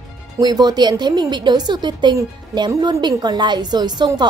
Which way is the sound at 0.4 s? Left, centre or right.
Right.